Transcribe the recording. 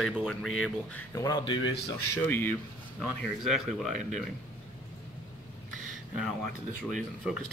Disable and reable. And what I'll do is I'll show you on here exactly what I am doing. And I don't like that this really isn't focused.